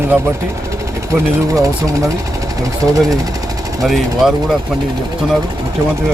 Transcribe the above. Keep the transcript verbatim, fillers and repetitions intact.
కాబట్టి ఎక్కువ నిధులు కూడా అవసరం ఉన్నది. మరి సోదరి, మరి వారు కూడా కొన్ని చెప్తున్నారు ముఖ్యమంత్రి.